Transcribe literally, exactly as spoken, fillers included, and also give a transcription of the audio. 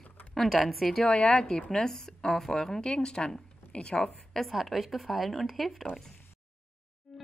Und dann seht ihr euer Ergebnis auf eurem Gegenstand. Ich hoffe, es hat euch gefallen und hilft euch.